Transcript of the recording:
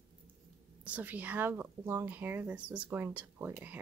So if you have long hair, this is going to pull your hair.